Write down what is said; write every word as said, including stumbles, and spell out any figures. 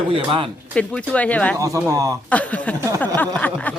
ผู้ใหญ่บ้าน เป็นผู้ช่วยใช่ไหม อสม.